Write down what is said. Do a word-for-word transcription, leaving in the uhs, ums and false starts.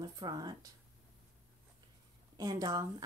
The front. And um,